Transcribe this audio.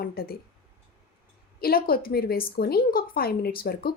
బాగుంటుంది. ఇలా కొత్తిమీర వేసుకొని ఇంకొక 5 మినిట్స్ వరకు.